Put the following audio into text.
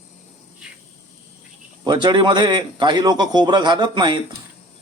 पचडीमध्ये काही लोक खोबरं घालत नाहीत.